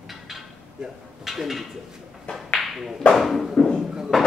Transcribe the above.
いや、得点率や。この家族。